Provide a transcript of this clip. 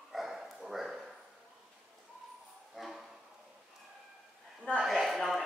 Right, correct. Huh? Not yet, no.